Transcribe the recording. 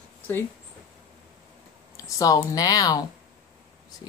See? So now, see,